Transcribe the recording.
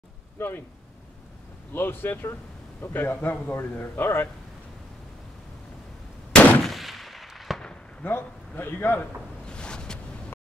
No, I mean, low center? Okay. Yeah, that was already there. All right. Nope, no, you got it.